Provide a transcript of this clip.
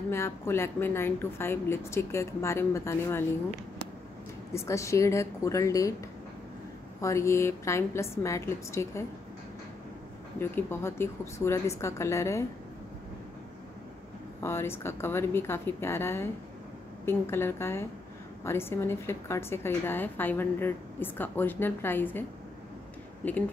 मैं आपको Lakme 9 to 5 lipstick के बारे में बताने वाली हूँ, जिसका शेड है कोरल डेट और ये prime plus matte lipstick है, जो कि बहुत ही खूबसूरत इसका कलर है और इसका कवर भी काफ़ी प्यारा है, पिंक कलर का है। और इसे मैंने फ़्लिपकार्ट से ख़रीदा है। 500 इसका ओरिजिनल प्राइस है, लेकिन।